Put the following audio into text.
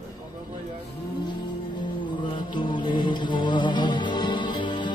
À tous les droits.